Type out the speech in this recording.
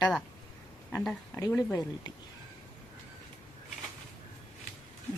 അതാ കണ്ട അടിപൊളി പയർ കിട്ടി.